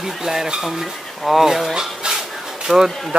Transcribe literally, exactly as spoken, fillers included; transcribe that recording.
भी पिलाए रखा हूँ, दिया हुआ है। तो।